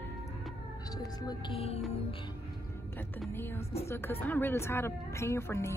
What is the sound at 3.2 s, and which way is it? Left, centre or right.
A woman's voice, centre.